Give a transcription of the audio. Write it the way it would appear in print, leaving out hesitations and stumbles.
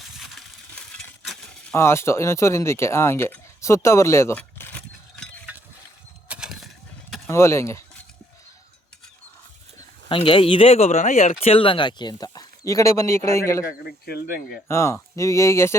ಹಾಂ, ಅಷ್ಟು. ಇನ್ನೊಂಚೂರು ಹಿಂದಕ್ಕೆ. ಹಾಂ, ಹಂಗೆ ಸುತ್ತ ಬರಲಿ ಅದು. ಹಂಗೋಲಿ ಹಂಗೆ ಹಂಗೆ. ಇದೇ ಗೊಬ್ಬರನ ಎರಡು ಚೆಲ್ದಂಗೆ ಹಾಕಿ ಅಂತ. ಈ ಕಡೆ ಬನ್ನಿ, ಈ ಕಡೆ ಹಿಂಗೆ. ಚೆಲ್ದಂಗೆ. ಹಾಂ, ನೀವು ಈಗ ಎಷ್ಟು.